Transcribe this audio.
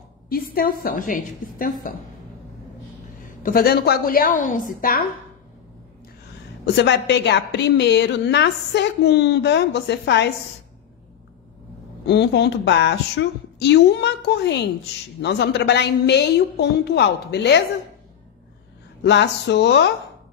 Extensão, gente, extensão. Tô fazendo com a agulha 11, tá? Você vai pegar primeiro, na segunda, você faz um ponto baixo e uma corrente. Nós vamos trabalhar em meio ponto alto, beleza? Laçou.